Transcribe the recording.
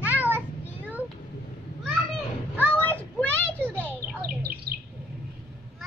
Now let's do. Mommy, oh, it's gray today. Oh, there's.